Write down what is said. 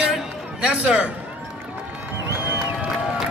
Nesser.